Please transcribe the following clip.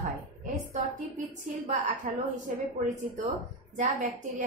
হয়। এই স্তরটি পিচ্ছিল বা আঠালো হিসেবে পরিচিত, যা ব্যাকটেরিয়া।